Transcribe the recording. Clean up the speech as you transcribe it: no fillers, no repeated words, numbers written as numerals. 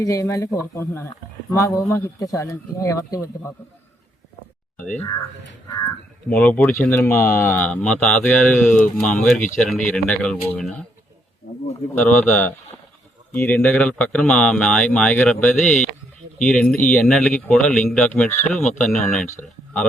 చేయమని కోరుకుంటున్నాను. మా గోవు మాకు ఇస్తే చాలండి, ఎవరికి వద్దు మాకు. అది ములగపూడి చెందిన మా తాతగారు మా అమ్మగారికి ఇచ్చారండి ఈ 2 ఎకరాల భూమిని. తర్వాత ఈ 2 ఎకరాల పక్కన మా అయ్యగారు అబ్బాయిది. ఈ అన్నిటికి కూడా లింక్ డాక్యుమెంట్స్ మొత్తం అన్నీ ఉన్నాయండి సార్.